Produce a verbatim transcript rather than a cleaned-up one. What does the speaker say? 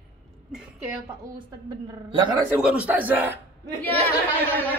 Kayak Pak Ustadz bener. Lah karena saya bukan ustazah. Ya.